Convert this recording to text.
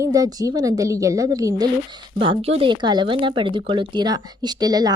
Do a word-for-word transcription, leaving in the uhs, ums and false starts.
ಜೀವನದಲ್ಲಿ ಎಲ್ಲದರಿಂದಲೂ ಭಾಗ್ಯೋದಯ ಕಾಲವನ್ನು ಪಡೆದುಕೊಳ್ಳುತ್ತೀರಾ. ಇಷ್ಟೆಲ್ಲ.